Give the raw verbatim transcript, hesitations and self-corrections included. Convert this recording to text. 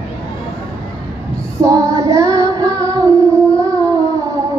Sadaqallah.